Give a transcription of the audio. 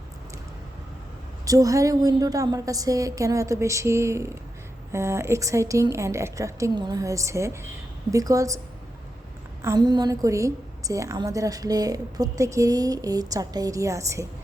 Johari উইন্ডোটা আমার কাছে কেন এত বেশি exciting and attracting মনে হয়েছে, because আমি মনে করি যে আমাদের আসলে প্রত্যেকেরই এই চারটা এরিয়া আছে।